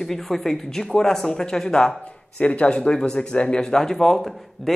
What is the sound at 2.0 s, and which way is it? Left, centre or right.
A woman's voice, left.